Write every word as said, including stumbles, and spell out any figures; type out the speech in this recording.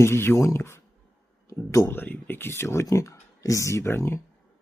Мільйонів доларів, які сьогодні зібрані.